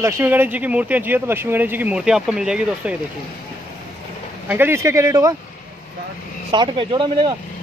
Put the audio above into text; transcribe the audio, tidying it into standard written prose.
लक्ष्मी गणेश जी की मूर्तियाँ चाहिए तो लक्ष्मी गणेश जी की मूर्तियाँ आपको मिल जाएगी दोस्तों। ये देखिए अंकल जी, इसका क्या रेट होगा? 60 रुपये जोड़ा मिलेगा।